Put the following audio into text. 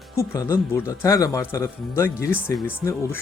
Cupra'nın burada Terramar tarafında giriş seviyesini oluşturduğu.